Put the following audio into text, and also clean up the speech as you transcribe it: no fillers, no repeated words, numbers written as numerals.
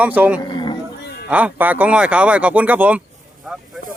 ร้อมส่ง เอาฝากของห้อยขาวไว้ขอบคุณครับผม